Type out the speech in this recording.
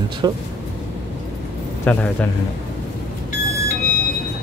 车，这样它会暂停了。